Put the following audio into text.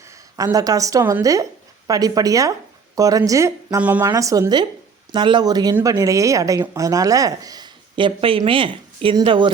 அந்த கஷ்டம் வந்து படிப்படியாக குறைஞ்சி நம்ம மனசு வந்து நல்ல ஒரு இன்ப நிலையை அடையும். அதனால் எப்பயுமே இந்த ஒரு.